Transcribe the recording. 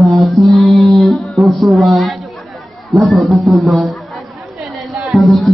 Tí ó ṣó wa látọ̀dún tó lọ tó jẹ́ kí.